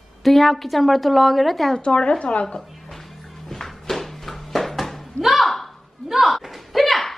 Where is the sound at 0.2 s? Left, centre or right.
Centre.